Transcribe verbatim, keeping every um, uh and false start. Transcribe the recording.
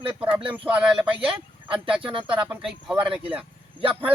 Problem solve व्हायला पाहिजे आणि त्याच्यानंतर आपण काही फवारण्या केल्या. या फळ.